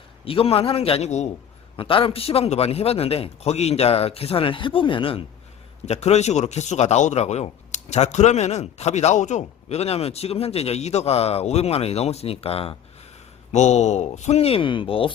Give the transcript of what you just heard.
이것만 하는 게 아니고 다른 PC방도 많이 해봤는데 거기 이제 계산을 해보면은 이제 그런 식으로 개수가 나오더라고요. 자, 그러면은 답이 나오죠. 왜 그러냐면 지금 현재 이제 이더가 500만 원이 넘었으니까 뭐 손님 뭐.